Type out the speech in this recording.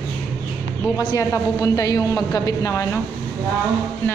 Bukas yata pupunta yung magkabit ng ano.